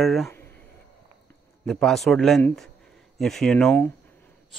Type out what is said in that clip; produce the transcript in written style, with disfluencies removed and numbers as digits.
The password length, if you know.